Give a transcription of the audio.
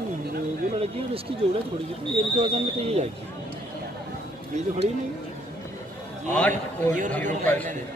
जो लड़की और इसकी जोड़ है थोड़ी सी, तो इनके वजन में तो ये जाएगी, ये जो खड़ी नहीं। 8 और 0 का स्कोर।